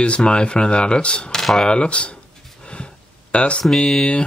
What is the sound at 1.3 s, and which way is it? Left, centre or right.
Speech, centre.